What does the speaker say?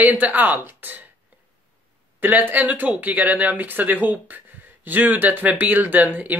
Är inte allt. Det lät ännu tokigare när jag mixade ihop ljudet med bilden i.